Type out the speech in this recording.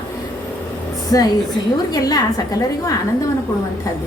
ಇವರಿಗೆಲ್ಲ ಸಕಲರಿಗೂ ಆನಂದವನ್ನು ಕೊಡುವಂಥದ್ದು.